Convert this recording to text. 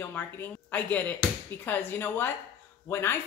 Marketing. I get it, because you know what? When I